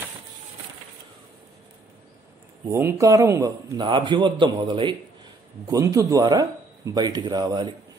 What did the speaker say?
ఓంకారం నాభి వద్ద మొదలై గొంతు ద్వారా బయటికి రావాలి.